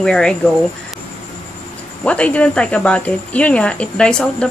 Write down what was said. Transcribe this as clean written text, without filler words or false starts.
Where I go. What I didn't like about it, yun nga, it dries out the